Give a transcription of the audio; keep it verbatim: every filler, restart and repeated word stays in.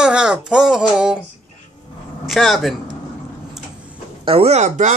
Have a porthole cabin, and we are about.